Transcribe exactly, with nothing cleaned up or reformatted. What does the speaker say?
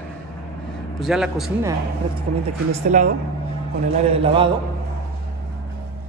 Pues ya la cocina prácticamente aquí en este lado, con el área de lavado.